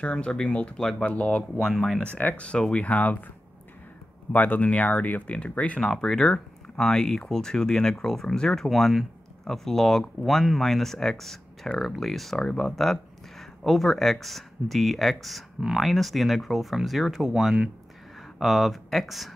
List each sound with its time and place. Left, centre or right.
0.0 s speech: centre
0.7 s speech: centre
1.0 s speech: left
1.6 s speech: centre
2.1 s speech: left
4.3 s speech: left
5.8 s speech: centre
18.4 s speech: centre